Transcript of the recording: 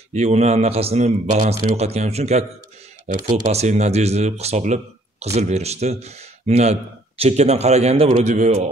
И uni anaqasini, balansini yo'qotgani uchun как фол последней надежды deb hisoblab qizil berishdi. Bundan chekkadan qaraganda вроде бы.